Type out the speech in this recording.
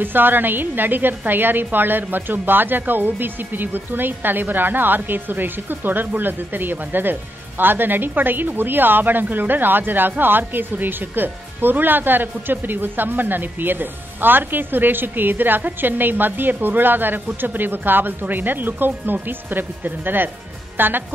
விசாரணையில் நடிகர், தயாரிப்பாளர் மற்றும் பாஜக OBC பிரிவு துணைத் தலைவரான RK சுரேஷுக்கு தொடர்புள்ளது தெரியவந்தது. அதன் அடிப்படையில் உரிய ஆவணங்களுடன் ஆஜராக RK சுரேஷுக்கு பொருளாதார குற்றப்பிரிவு சம்மன் அனுப்பியது. RK சுரேஷுக்கு எதிராக சென்னை மத்திய பொருளாதார குற்றப்பிரிவு காவல்துறையினர் look out notice பிறப்பித்திருந்தனர். தனக்கும்